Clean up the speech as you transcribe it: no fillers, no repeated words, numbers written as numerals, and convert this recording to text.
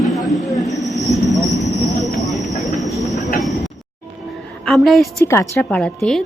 আমরা এসেছি কাঁচরাপাড়াতে।